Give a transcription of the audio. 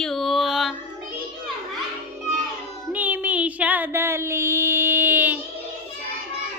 ನಿಮಿಷದಲ್ಲಿ.